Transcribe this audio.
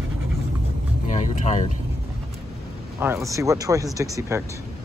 Yeah, you're tired. All right, let's see. What toy has Dixie picked?